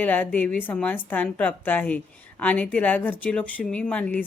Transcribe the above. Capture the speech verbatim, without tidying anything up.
देवी समान स्थान प्राप्त आहे आणि तिला घरची लक्ष्मी मानली.